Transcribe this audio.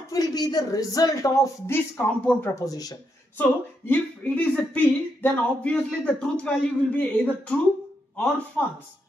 What will be the result of this compound proposition? So if it is a P, then obviously the truth value will be either true or false.